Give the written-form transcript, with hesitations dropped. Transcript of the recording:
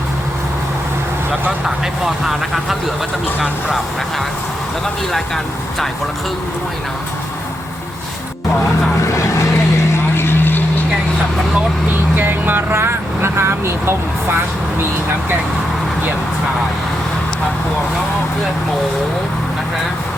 แล้วก็ตักให้พอทานนะคะ ถ้าเหลือก็จะมีการปรับนะคะ แล้วก็มีรายการจ่ายคนละครึ่งด้วยนะ ขออาหารก็ไม่ขี้เหร่นะ มีแกงสับปะรด มีแกงมะระนะคะ มีต้มฟัก มีน้ำแกงเกียมฉ่าย ผัดถั่วงอกเลือดหมู นะคะ